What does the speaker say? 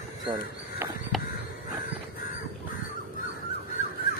Sorry.